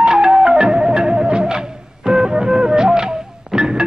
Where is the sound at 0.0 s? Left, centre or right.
Right.